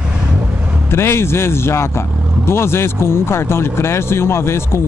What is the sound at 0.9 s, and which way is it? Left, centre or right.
Speech, left.